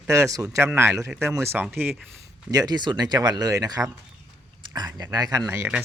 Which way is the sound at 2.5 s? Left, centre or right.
Right.